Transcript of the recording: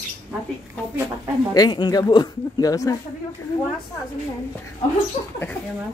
Nanti kopi apa teh, Mas? Enggak, Bu. Enggak usah. Puasa Senin. Oh. Ya, Mas.